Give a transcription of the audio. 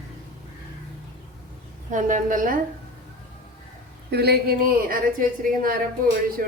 അതുണ്ടല്ലേ. ഇതിലേക്ക് ഇനി അരച്ച് വെച്ചിരിക്കുന്ന അരപ്പ് ഒഴിച്ചു.